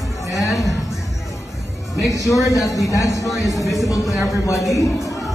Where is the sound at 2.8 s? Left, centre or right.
Left.